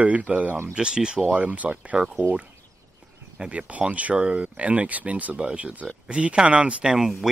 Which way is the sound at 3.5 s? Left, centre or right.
Right.